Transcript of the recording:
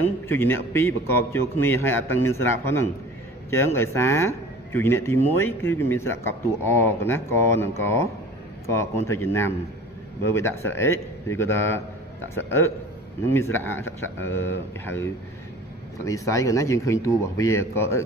ព្យញ្ជនៈ2ប្រកបចូលគ្នាហើយអត់ទាំងមានស្រៈផងហ្នឹងអញ្ចឹងដោយសារព្យញ្ជនៈទី1គឺវាមានស្រៈកប់តួអកណាកនិងកកកូនត្រូវចំណាំបើវាដាក់ស្រៈអេឬក៏ថាដាក់ស្រៈអឺនឹងមានស្រៈគេហៅស្រៈនិស័យក៏ណាយើងឃើញតួរបស់វាកអឺ។